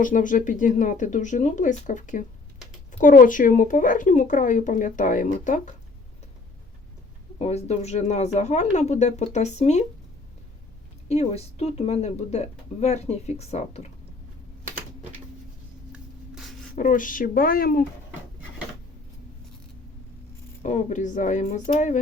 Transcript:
Можна вже підігнати довжину блискавки. Вкорочуємо по верхньому краю, пам'ятаємо, так? Ось довжина загальна буде по тасьмі. І ось тут в мене буде верхній фіксатор. Розщібаємо, обрізаємо зайве.